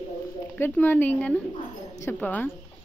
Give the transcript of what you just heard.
Good morning అను చెప్పవా?